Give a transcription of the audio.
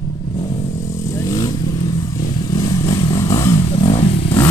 (no speech)